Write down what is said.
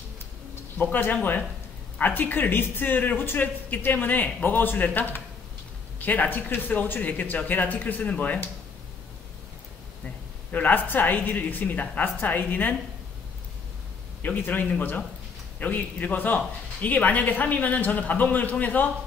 뭐까지 한 거예요? article list를 호출했기 때문에 뭐가 호출됐다? get articles가 호출이 됐겠죠. get articles는 뭐예요? 네. 요 last id를 읽습니다. last id는 여기 들어있는 거죠. 여기 읽어서 이게 만약에 3이면은 저는 반복문을 통해서.